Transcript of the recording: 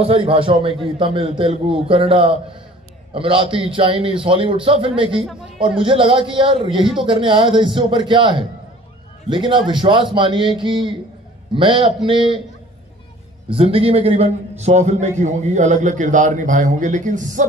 सारी भाषाओं में की, तमिल, तेलुगु, कन्नड़ा, अमराती, चाइनीज, हॉलीवुड, सब फिल्में की। और मुझे लगा कि यार यही तो करने आया था, इससे ऊपर क्या है। लेकिन आप विश्वास मानिए कि मैं अपने जिंदगी में करीबन 100 फिल्में की होंगी, अलग अलग किरदार निभाए होंगे, लेकिन सब।